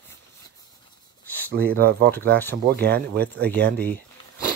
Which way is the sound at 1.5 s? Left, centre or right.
Right.